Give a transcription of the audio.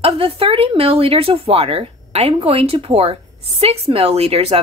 Of the 30 milliliters of water, I am going to pour 6 milliliters of